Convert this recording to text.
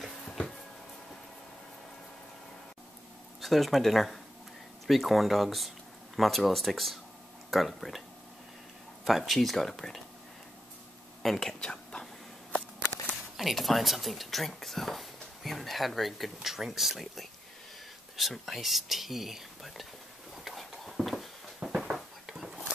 So there's my dinner. 3 corn dogs, mozzarella sticks, garlic bread, 5 cheese garlic bread, and ketchup. I need to find something to drink, though. We haven't had very good drinks lately. There's some iced tea, but what do I want? What do I want?